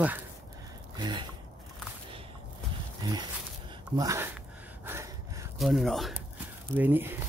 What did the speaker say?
まあ、こういうのの上に。